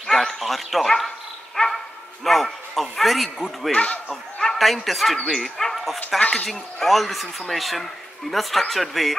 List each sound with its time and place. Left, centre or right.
0.0 s dog: centre
2.2 s speech: centre
3.7 s speech: left
4.4 s speech: centre